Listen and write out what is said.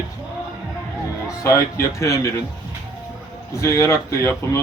Sait Yakıemir'in Kuzey Irak'ta yapımı.